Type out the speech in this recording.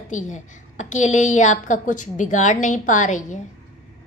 है, अकेले ये आपका कुछ बिगाड़ नहीं पा रही है।